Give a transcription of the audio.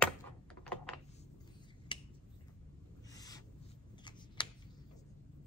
(no speech)